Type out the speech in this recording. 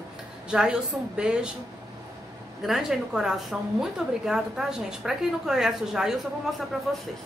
Jailson, um beijo grande aí no coração. Muito obrigado, tá, gente? Pra quem não conhece o Jailson, eu vou mostrar pra vocês.